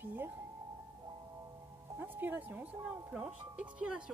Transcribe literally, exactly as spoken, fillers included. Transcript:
Inspiration, on se met en planche. Expiration.